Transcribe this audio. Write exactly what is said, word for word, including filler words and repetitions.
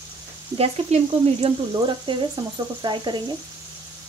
Gas के flame को medium to low रखते हुए समोसों को फ्राई करेंगे।